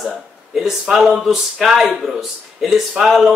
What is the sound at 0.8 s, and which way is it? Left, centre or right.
Speech, centre.